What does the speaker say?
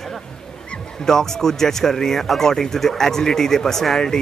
Dogs को जज कर रही हैं according to the agility, the personality.